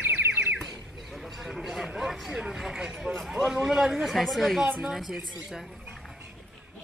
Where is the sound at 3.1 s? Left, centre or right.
Centre.